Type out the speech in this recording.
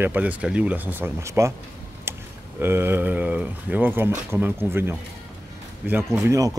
Il n'y a pas d'escalier ou l'ascenseur ne marche pas. Il y a quoi comme inconvénient? Les inconvénients encore.